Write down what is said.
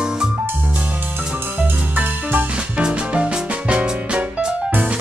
(no speech)